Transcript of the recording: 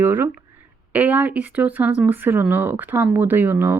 Eğer istiyorsanız mısır unu, tam buğday unu,